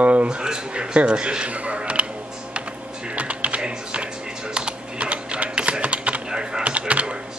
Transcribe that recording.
So this will give us the Here. position of our animals to tens of centimeters, the time to second, and how fast they're going.